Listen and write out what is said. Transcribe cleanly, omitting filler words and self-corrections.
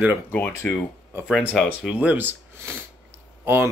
Ended up going to a friend's house who lives on